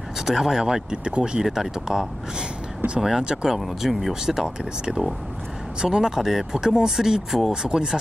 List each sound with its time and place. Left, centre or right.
0.2 s speech: centre